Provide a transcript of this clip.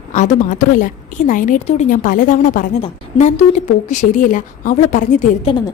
അത് മാത്രമല്ല, ഈ നയനേടത്തോട് ഞാൻ പലതവണ പറഞ്ഞതാ, നന്ദുവിന്റെ പോക്ക് ശരിയല്ല, അവളെ പറഞ്ഞു തിരുത്തണമെന്ന്.